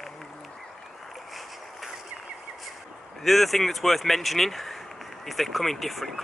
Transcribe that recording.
The other thing that's worth mentioning is they come in different